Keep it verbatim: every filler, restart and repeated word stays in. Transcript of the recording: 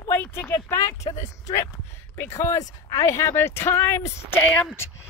Wait to get back to the strip because I have a time-stamped.